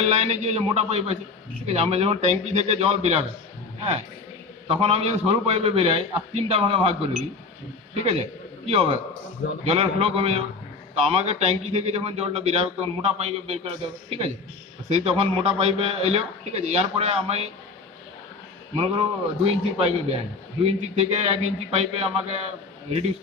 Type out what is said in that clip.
লাইনে যে মোটা পাইপ আছে, ঠিক আছে, আমি যখন ট্যাঙ্কি থেকে জল বেরাবে, হ্যাঁ, তখন আমি যদি সরু পাইপে বেরাই আর তিনটা ভাগে ভাগ করে দিই, ঠিক আছে, কী হবে? জলের ফ্লো কমে যাবে। তো আমাকে ট্যাঙ্কি থেকে যখন জলটা বেরাবে তখন মোটা পাইপে বের করে দেবে, ঠিক আছে। সেই তখন মোটা পাইপে এলো, ঠিক আছে। এরপরে আমি মনে করো 2 ইঞ্চির পাইপে বেরাই, 2 ইঞ্চি থেকে 1 ইঞ্চি পাইপে আমাকে রিডিউস।